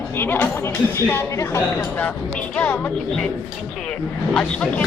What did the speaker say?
Yeni abonelik işlemleri hakkında bilgi almak için 2'yi açmak.